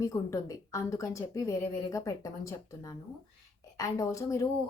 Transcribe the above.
మీకు ఉంటుంది. అందుకని చెప్పి వేరే వేరేగా పెట్టమని చెప్తున్నాను. అండ్ ఆల్సో మీరు